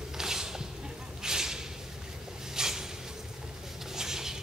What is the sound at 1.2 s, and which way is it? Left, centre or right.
Whip, centre.